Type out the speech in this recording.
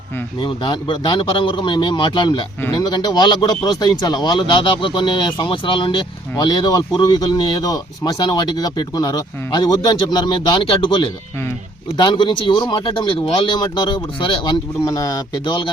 మేము ఇప్పుడు దాని పరంగా కూడా మేము ఏం మాట్లాడలే. ఇప్పుడు ఎందుకంటే వాళ్ళకు కూడా ప్రోత్సహించాలి. వాళ్ళు దాదాపుగా కొన్ని సంవత్సరాల నుండి వాళ్ళు ఏదో వాళ్ళ పూర్వీకుల్ని ఏదో శ్మశాన వాటికగా పెట్టుకున్నారు, అది వద్దు అని చెప్తున్నారు. మేము దానికి అడ్డుకోలేదు. దాని గురించి ఎవరు మాట్లాడడం లేదు. వాళ్ళు ఏమంటున్నారు ఇప్పుడు సరే, ఇప్పుడు మన పెద్దవాళ్ళు.